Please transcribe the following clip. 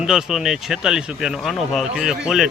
1546 રૂપિયાનો આનો ભાવ થયો છે. ક્વોલિટી.